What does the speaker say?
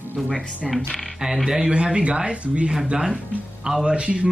The wax stamps. And there you have it, guys. We have done our achievement.